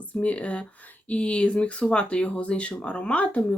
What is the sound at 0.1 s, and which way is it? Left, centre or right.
Speech, left.